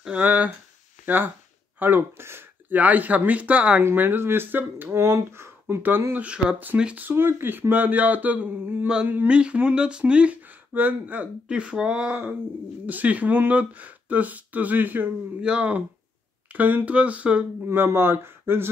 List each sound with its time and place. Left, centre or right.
0.1 s speech: right
2.8 s speech: right
3.8 s speech: right
4.9 s speech: right
5.8 s speech: right
7.1 s speech: right
17.6 s speech: right